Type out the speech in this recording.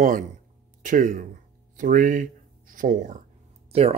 1, 2, 3, 4. There,